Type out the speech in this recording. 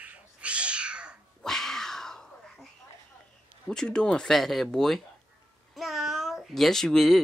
Wow. What you doing, fathead boy? No. Yes, you is.